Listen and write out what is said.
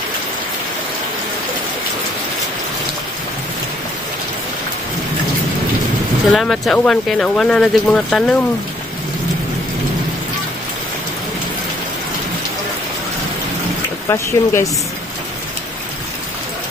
Salamat sa uwan kay nauwan na jag mga tanom. Passion guys.